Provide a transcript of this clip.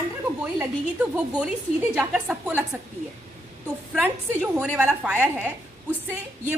को गोली लगेगी तो वो गोली सीधे जाकर सबको लग सकती है। तो फ्रंट से जो होने वाला फायर है उससे ये।